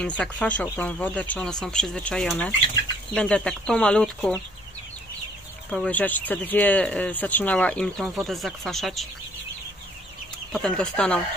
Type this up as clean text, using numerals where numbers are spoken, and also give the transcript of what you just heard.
Zakwaszał tą wodę, czy one są przyzwyczajone. Będę tak pomalutku, po łyżeczce dwie, zaczynała im tą wodę zakwaszać. Potem dostaną.